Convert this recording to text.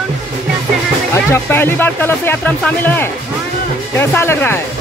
अच्छा, पहली बार कलश यात्रा में शामिल है, कैसा लग रहा है?